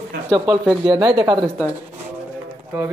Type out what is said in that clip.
चप्पल फेंक दिया, नहीं देखा रिश्ता है। तो।